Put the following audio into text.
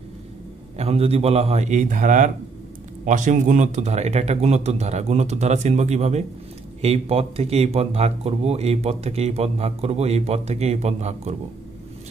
এখন যদি বলা হয় এই ধারার অসীম গুণোত্তর ধারা, এটা একটা গুণোত্তর ধারা, গুণোত্তর ধারা চিনব কিভাবে? এই পদ থেকে এই পদ ভাগ করব, এই পদ থেকে এই পদ ভাগ করব, এই পদ থেকে এই পদ ভাগ করব।